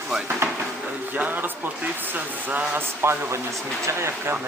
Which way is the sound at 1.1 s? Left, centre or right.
Right.